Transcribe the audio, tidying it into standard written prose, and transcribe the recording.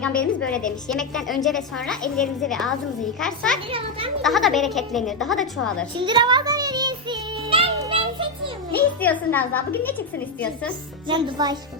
Peygamberimiz böyle demiş. Yemekten önce ve sonra ellerimizi ve ağzımızı yıkarsak daha da bereketlenir, daha da çoğalır. Şimdi Ramazan hediyesi. Ben seçeyim. Ne istiyorsun Nazlı? Bugün ne çıksın istiyorsun? Ben Dubai.